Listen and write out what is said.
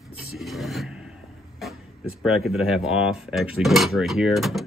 Let's see here. This bracket that I have off actually goes right here.